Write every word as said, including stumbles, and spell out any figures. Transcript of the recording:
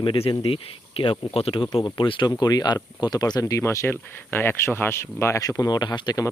Medicine দিই, কতটুকু পরিশ্রম করি, আর কত পার্সেন্ট ডিম আসে। একশো হাঁস বা একশো পনেরোটা হাঁস থেকে আমার।